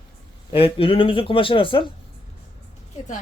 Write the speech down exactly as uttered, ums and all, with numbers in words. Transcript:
Evet, ürünümüzün kumaşı nasıl? Keten.